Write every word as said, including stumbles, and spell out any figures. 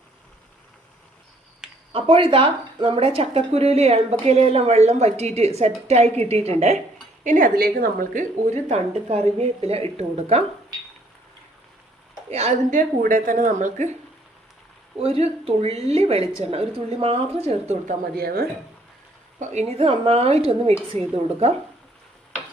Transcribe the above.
അപ്പോഴിതാ നമ്മുടെ ചക്കക്കുരുവിൽ ഏമ്പക്കയിലെല്ലാം വെള്ളം വറ്റിയിട്ട് സെറ്റായി കിട്ടിയിട്ടുണ്ട്. ഇനി അതിലേക്ക് നമ്മൾക്ക് ഒരു തണ്ട് കറിവേപ്പില ഇട്ട് കൊടുക്കാം. അതിന്റെ കൂടെ തന്നെ നമ്മൾക്ക് ഒരു തുള്ളി വെളിച്ചെണ്ണ, ഒരു തുള്ളി മാത്രം ചേർത്ത് കൊടുത്താൽ മതിയാവും. അപ്പോൾ ഇനി ഇത് നന്നായിട്ടൊന്ന് മിക്സ് ചെയ്ത് കൊടുക്കാം.